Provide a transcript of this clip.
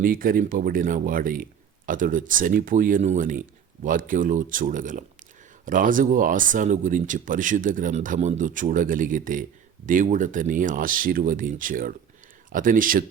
తృణీకరింపబడిన వాడై అతడు చనిపోయెను అని వాక్యంలో చూడగలం. రాజుగు ఆసాను గురించి పరిశుద్ధ గ్రంథమందు చూడగలిగితే దేవుడతని ఆశీర్వదించాడు. అతని.